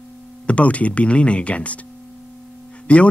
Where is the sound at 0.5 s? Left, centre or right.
Left.